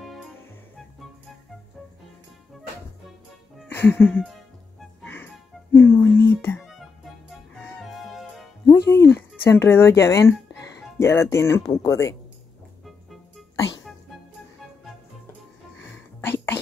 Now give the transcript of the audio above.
Muy bonita. Uy, uy, se enredó, ya ven. Ya la tiene un poco de... Ay. Ay, ay.